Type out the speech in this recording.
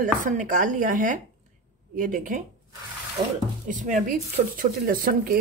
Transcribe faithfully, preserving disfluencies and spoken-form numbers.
लहसुन निकाल लिया है, ये देखें, और इसमें अभी छोटे छोटे लहसुन के।